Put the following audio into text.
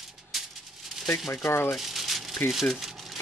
Take my garlic pieces.